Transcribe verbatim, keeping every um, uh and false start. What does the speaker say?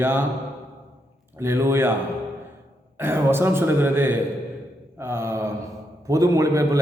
அல்லேலூயா. வசனம் சொல்லுகிறது, ஆஹ், பொது மொழிபெயர்ப்பில்.